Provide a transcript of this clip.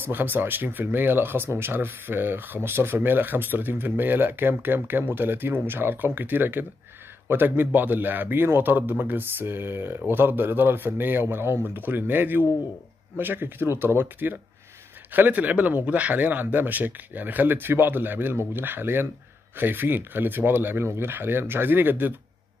25%، لا خصم مش عارف 15%، لا 35%، لا كام كام كام و30 ومش عارف أرقام كتيرة كده، وتجميد بعض اللاعبين وطرد مجلس وطرد الإدارة الفنية ومنعهم من دخول النادي، ومشاكل كتير واضطرابات كتيرة خلت اللعيبة اللي موجودة حاليا عندها مشاكل. يعني خلت في بعض اللاعبين الموجودين حاليا خايفين، خلت في بعض اللاعبين الموجودين حاليا مش عايزين يجددوا.